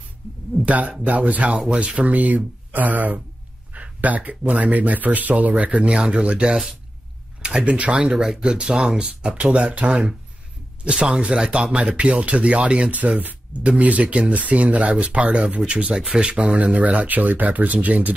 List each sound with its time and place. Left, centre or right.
0.7 s speech: right
1.7 s speech: right
2.0 s speech: right
6.5 s speech: centre
7.4 s speech: right
8.0 s speech: centre; by 18.1 s right